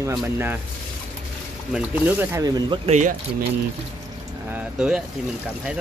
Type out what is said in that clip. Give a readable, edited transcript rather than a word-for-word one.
Mà mình cái nước đó thay vì mình vứt đi á, thì mình tưới á, thì mình cảm thấy.